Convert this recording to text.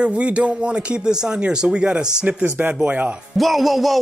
We don't want to keep this on here, so we gotta snip this bad boy off. Whoa, whoa, whoa,